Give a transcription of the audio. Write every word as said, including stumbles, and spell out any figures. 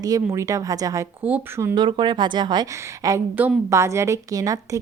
দিয়ে মুড়িটা ভাজা হয়, খুব সুন্দর করে ভাজা হয়, একদম বাজারে কেনার থেকে।